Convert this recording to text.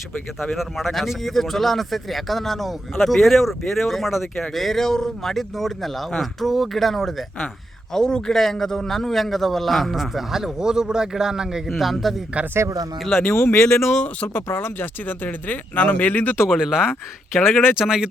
ಬಗ್ಗೆ ತಾವೇನಾದ್ರು ಮಾಡಕ್ಕೆ ನನಗೆ ಇದು ಚಲೋ ಅನಿಸ್ತೈತ್ರಿ, ಯಾಕಂದ್ರೆ ನಾನು ಅಲ್ಲ, ಬೇರೆಯವರು ಮಾಡೋದಕ್ಕೆ ಆಗ್ಲಿ. ಬೇರೆಯವರು ಮಾಡಿದ್ ನೋಡಿದ್ನಲ್ಲ, ಅಷ್ಟು ಗಿಡ ನೋಡಿದೆ. ಅವರು ಗಿಡ ಹೆಂಗದವು, ನಾನು ಹೆಂಗದವಲ್ಲ ಅನ್ನಿಸ್ತು. ಅಲ್ಲಿ ಹೋದು ಬಿಡ ಗಿಡ ಅನ್ನಂಗಾಗಿತ್ತು. ಅಂಥದ್ದು ಈಗ ಕರ್ಸೇ ಬಿಡೋಣ. ಇಲ್ಲ, ನೀವು ಮೇಲೇನೂ ಸ್ವಲ್ಪ ಪ್ರಾಬ್ಲಮ್ ಜಾಸ್ತಿ ಇದೆ ಅಂತ ಹೇಳಿದ್ರಿ. ನಾನು ಮೇಲಿಂದ ತಗೊಳ್ಳಿಲ್ಲ, ಕೆಳಗಡೆ ಚೆನ್ನಾಗಿತ್ತು.